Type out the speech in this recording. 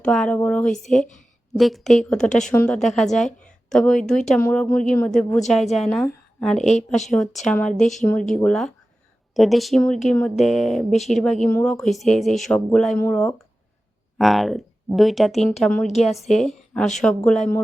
তো আরও বড় হয়েছে, দেখতেই কতটা সুন্দর দেখা যায়। তবে ওই দুইটা মোরগ মুরগির মধ্যে বোঝাই যায় না। আর এই পাশে হচ্ছে আমার দেশি মুরগিগুলা। তো দেশি মুরগির মধ্যে বেশিরভাগই মোরগ হয়েছে, যে সবগুলাই মোরগ, আর দুইটা তিনটা মুরগি আছে আর সবগুলাই মোরগ।